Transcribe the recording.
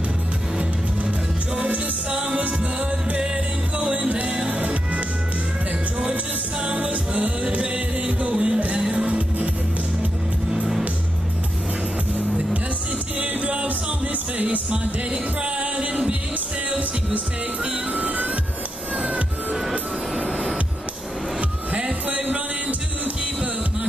The Georgia sun was blood red and going down. That Georgia sun was blood red and going down. With dusty teardrops on his face, my daddy cried in big steps he was taking. Halfway running to keep up, my